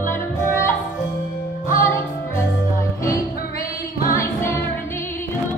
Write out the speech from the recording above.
Let 'em rest unexpressed. I hate parading my serenading.